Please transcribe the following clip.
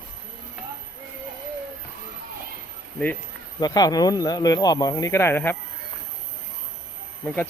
นี่เราเข้าทางนู้นแล้วเดินอ้อมมาทางนี้ก็ได้นะครับ มันก็